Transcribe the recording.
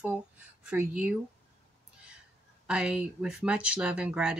For you, I, with much love and gratitude.